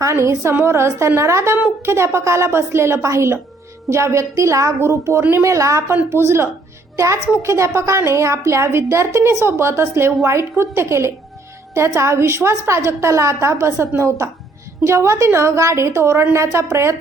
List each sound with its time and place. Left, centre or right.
0.1 s a woman's voice: right
4.8 s a woman's voice: right
6.1 s a woman's voice: right